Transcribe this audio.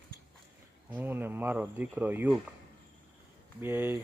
હું ને મારો દીકરો યુગ બે.